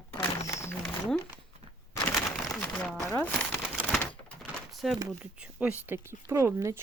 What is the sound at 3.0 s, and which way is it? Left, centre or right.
Speech, left.